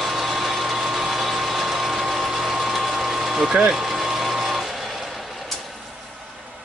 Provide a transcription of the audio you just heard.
Okay.